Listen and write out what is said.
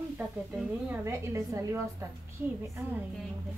Que tenía, ve, y le salió hasta aquí, ve. Ay, no.